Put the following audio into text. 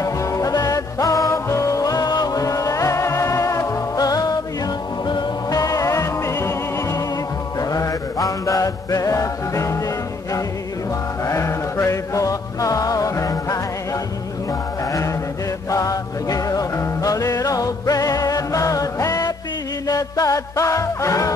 That's all the world will ask of you and me. Well, I found that best believe and I pray for all mankind. And if I give a little bread, much happiness I find.